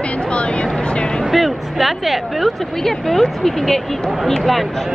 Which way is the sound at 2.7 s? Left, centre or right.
Centre.